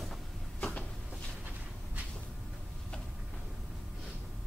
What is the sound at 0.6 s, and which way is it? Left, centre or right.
Cupboard open or close, left.